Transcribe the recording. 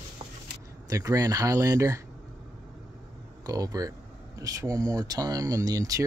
The Grand Highlander. Go over it just one more time on the interior.